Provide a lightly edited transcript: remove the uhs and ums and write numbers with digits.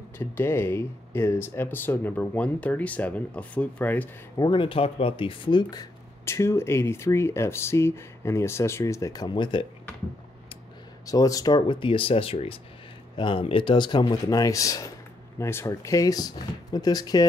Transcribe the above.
Today is episode number 137 of Fluke Fridays, and we're going to talk about the Fluke 283 FC and the accessories that come with it. So let's start with the accessories. It does come with a nice hard case with this kit.